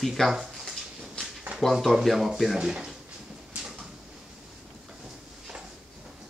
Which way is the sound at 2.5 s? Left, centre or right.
Centre.